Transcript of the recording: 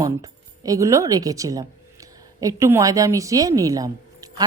এগুলো রেখেছিলাম, একটু ময়দা মিশিয়ে নিলাম।